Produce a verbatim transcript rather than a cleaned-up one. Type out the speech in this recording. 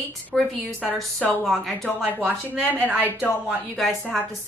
Reviews that are so long. I don't like watching them, and I don't want you guys to have to